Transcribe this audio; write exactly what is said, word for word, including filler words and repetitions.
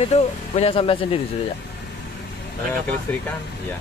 Itu punya sampean sendiri sudah ya? Eh, kelistrikan, iya.